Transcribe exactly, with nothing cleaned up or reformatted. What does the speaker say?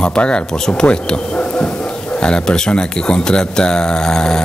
A pagar, por supuesto. A la persona que contrata.